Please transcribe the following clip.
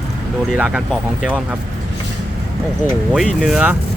ดูลีลาการปอกของเจ๊อ้อมครับ โอ้โหเนื้อ